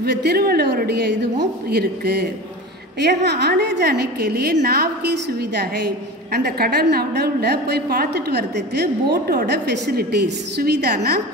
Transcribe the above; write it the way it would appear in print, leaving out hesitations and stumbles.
திருவள்ளுவருடைய இதுவும் இருக்குது. यहाँ आने जाने के लिए नाव की सुविधा है. அந்த கடல் நடுவில் போய் பார்த்துட்டு வர்றதுக்கு போட்டோட ஃபெசிலிட்டிஸ், சுவிதானா.